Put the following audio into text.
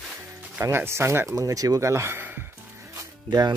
Sangat-sangat mengecewakan lah. Dan